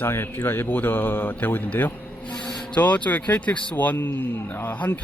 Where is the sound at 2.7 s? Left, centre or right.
Left.